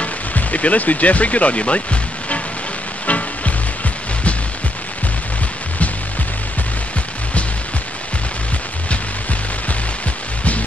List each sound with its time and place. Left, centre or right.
0.0 s speech: left
3.1 s music: left